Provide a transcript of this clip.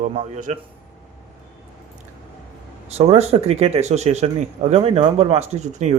આવ્યો છે. સૌરાષ્ટ્ર ક્રિકેટ એસોસિએશનની આગામી નવેમ્બર માસની ચૂંટણી.